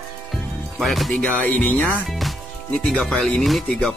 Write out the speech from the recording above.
File ketiga ininya, ini tiga file ini nih, tiga.